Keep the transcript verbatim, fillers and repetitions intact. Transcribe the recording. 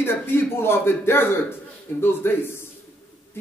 The people of the desert in those days.